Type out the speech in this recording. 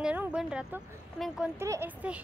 Un buen rato me encontré este.